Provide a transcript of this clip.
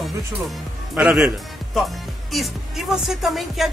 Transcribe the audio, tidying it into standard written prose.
Viu, Tio Louco? Maravilha. Top. Isto. E você também que é